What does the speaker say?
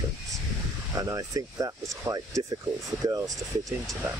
And I think that was quite difficult for girls to fit into that.